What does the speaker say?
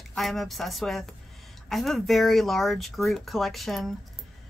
I am obsessed with. I have a very large Groot collection.